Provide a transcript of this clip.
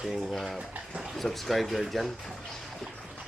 Ating subscriber dyan.